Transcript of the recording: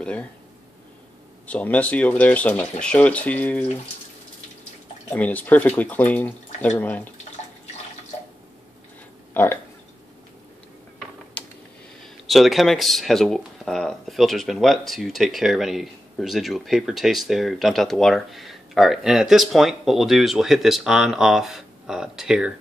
There. It's all messy over there, so I'm not going to show it to you. I mean, it's perfectly clean. Never mind. All right. So the Chemex has the filter's been wet to take care of any residual paper taste there. We've dumped out the water. All right, and at this point, what we'll do is we'll hit this on-off tear.